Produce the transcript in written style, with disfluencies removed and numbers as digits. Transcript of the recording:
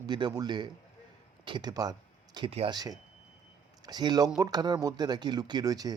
বিনামূল্যে খেতে পান, খেতে আসে। সেই লঙ্গরখানার মধ্যে নাকি লুকিয়ে রয়েছে।